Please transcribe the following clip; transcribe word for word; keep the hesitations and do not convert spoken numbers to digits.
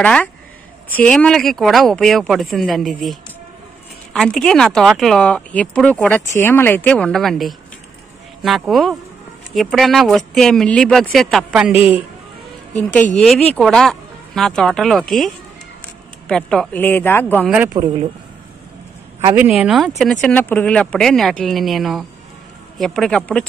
కూడా చీమలకి కూడా ఉపయోగపడుతుందండి ఇది. అందుకే నా తోటలో ఎప్పుడూ కూడా చీమలైతే ఉండవండి. నాకు ఎప్పుడైనా వస్తే మిల్లీ బగ్సే తప్పండి, ఇంకా ఏవి కూడా నా తోటలోకి పెట్ట. లేదా గొంగళి పురుగులు, అవి నేను చిన్న చిన్న పురుగులు అప్పుడే వాటిని నేను ఎప్పటికప్పుడు.